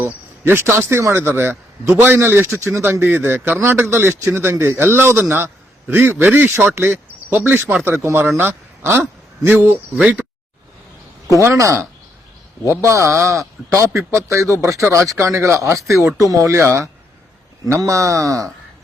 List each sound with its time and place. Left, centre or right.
0.0 s a man's voice: right
11.3 s speech: right
17.7 s speech: right